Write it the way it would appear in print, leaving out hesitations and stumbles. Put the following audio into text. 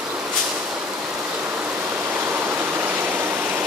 (no speech)